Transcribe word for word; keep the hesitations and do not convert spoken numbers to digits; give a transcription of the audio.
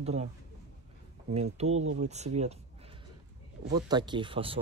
Ментоловый цвет. Вот такие фасоны.